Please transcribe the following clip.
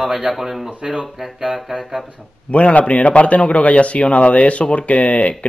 Ya con el 1-0, ¿qué ha pasado? Bueno, en la primera parte no creo que haya sido nada de eso porque